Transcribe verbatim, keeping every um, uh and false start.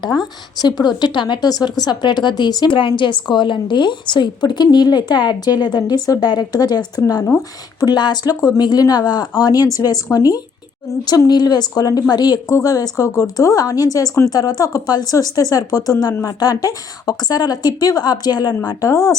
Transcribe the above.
So ఇప్పుడు వచ్చి tomatoes వరకు సపరేట్గా తీసి గ్రైండ్ చేసుకోవాలండి. సో ఇప్పటికి నీళ్ళు అయితే యాడ్ చేయలేదండి, సో డైరెక్ట్గా చేస్తున్నాను. ఇప్పుడు లాస్ట్లో మిగిలిన ఆనియన్స్ వేసుకొని కొంచెం నీళ్ళు వేసుకోవాలండి, మరీ ఎక్కువగా వేసుకోకూడదు. ఆనియన్స్ వేసుకున్న తర్వాత ఒక పల్స్ వస్తే సరిపోతుంది అనమాట. అంటే ఒకసారి అలా తిప్పి ఆఫ్ చేయాలన్నమాట.